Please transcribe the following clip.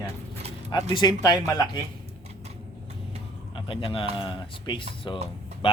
At the same time, malaki ang kanyang space. So,